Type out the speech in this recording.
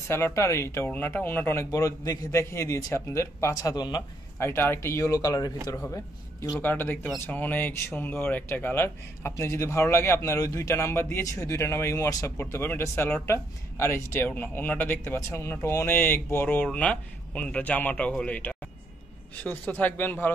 স্যালোয়ারটা আর এইটা ওড়নাটা। ওড়নাটা অনেক বড়, দেখিয়ে দিয়েছি আপনাদের, 5 হাত ওড়না। আর এটা আরেকটা ইয়েলো কালারের ভিতর হবে। ইয়েলো কালারটা দেখতে পাচ্ছেন, অনেক সুন্দর একটা কালার। আপনি যদি ভালো লাগে, আপনার ওই দুইটা নাম্বার দিয়েছি, ওই দুইটা নাম্বার ইমো হোয়াটসঅ্যাপ করতে পারবেন। এটা স্যালোয়ারটা আর এইটা ওড়না। ওড়নাটা দেখতে পাচ্ছেন, ওড়নাটা অনেক বড় ওড়না। ওড়নাটা জামাটাও হলো এটা। সুস্থ থাকবেন, ভালো।